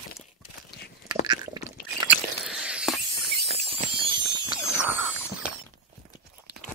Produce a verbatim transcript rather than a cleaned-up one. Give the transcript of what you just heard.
(no speech)